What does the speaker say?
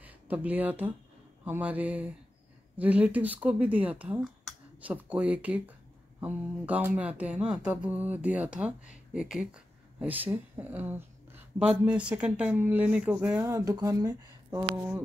तब लिया था। हमारे रिलेटिव्स को भी दिया था, सबको एक एक। हम गांव में आते हैं ना, तब दिया था एक एक ऐसे। बाद में सेकंड टाइम लेने को गया दुकान में तो।